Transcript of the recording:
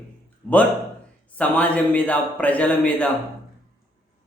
But సమాజం మీద, ప్రజల మీద.